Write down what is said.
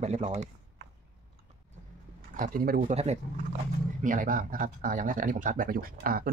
แบตเรียบร้อย ครับทีนี้มาดูตัวแท็บเล็ต มีอะไรบ้างนะครับอย่างแรกเลยอันนี้ผมชาร์จแบตมาอยู่ตัว